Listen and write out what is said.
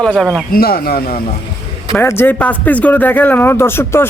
বলা যাবে না। না না না না। ভাইয়া, যে 5 পিস করে দেখালাম, আমার দর্শক তো।